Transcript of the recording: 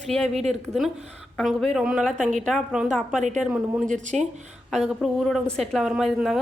ஃப்ரீயாக வீடு இருக்குதுன்னு அங்கே போய் ரொம்ப நாளாக தங்கிட்டேன். அப்புறம் வந்து அப்பா ரிட்டையர்மெண்ட் முடிஞ்சிருச்சு. அதுக்கப்புறம் ஊரோட வந்து செட்டில் ஆகிற மாதிரி இருந்தாங்க.